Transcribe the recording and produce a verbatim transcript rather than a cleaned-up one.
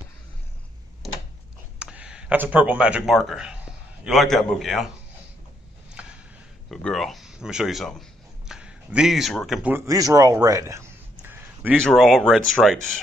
That's a purple magic marker. You like that, Mookie, huh? Good girl. Let me show you something. These were complete. These were all red. These were all red stripes.